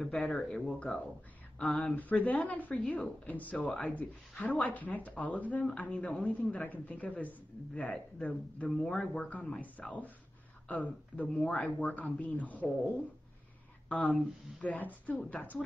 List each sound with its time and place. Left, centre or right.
0.0 s speech: centre
2.0 s speech: left
8.6 s speech: centre
11.3 s speech: centre
11.8 s speech: left
13.8 s speech: centre